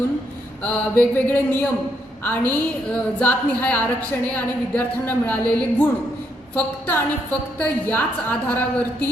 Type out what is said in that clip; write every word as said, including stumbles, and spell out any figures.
अ, वेगवेगळे नियम आणि अ, जातनिहाय आरक्षणे आणि विद्यार्थ्यांना मिळालेले गुण, फक्त आणि फक्त याच आधारावरती.